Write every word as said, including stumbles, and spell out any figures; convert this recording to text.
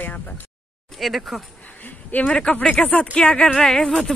यहाँ पर। ये देखो, ये मेरे कपड़े के साथ क्या कर रहा है।